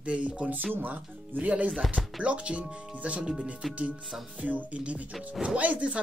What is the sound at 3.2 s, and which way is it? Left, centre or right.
Speech, centre.